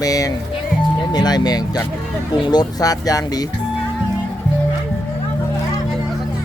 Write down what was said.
แมง โอ้ มีลายแมงจากปรุงรสชาติอย่างดี